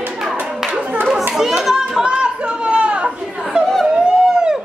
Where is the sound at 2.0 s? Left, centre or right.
Right.